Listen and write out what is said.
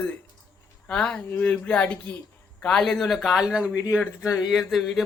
இப்படி அடுக்கி காலையிலேருந்து உள்ள காலையில் நாங்கள் வீடியோ எடுத்துட்டோம். வீடியோ எடுத்து வீடியோ.